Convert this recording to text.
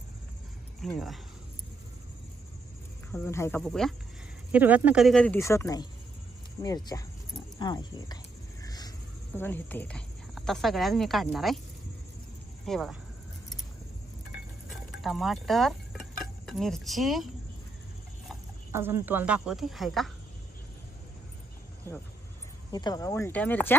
हे बघा. अजून आहे का बघूया. हिरव्यातनं कधी कधी दिसत नाही मिरच्या. हां, हे एक आहे, अजून इथे एक आहे. आता सगळ्याच मी काढणार आहे. हे बघा, टमाटर, मिरची. अजून तुम्हाला दाखवते आहे का. हे बघा, इथं बघा उलट्या मिरच्या.